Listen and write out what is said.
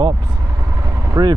Rear.